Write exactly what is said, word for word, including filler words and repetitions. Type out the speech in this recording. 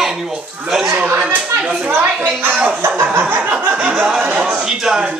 Annual. No mother, nothing like that. He died. He died.